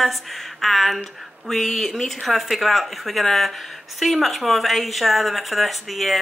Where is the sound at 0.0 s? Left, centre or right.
Centre.